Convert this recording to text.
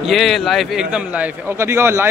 ये लाइव, एकदम लाइव है। और कभी कभार लाइव।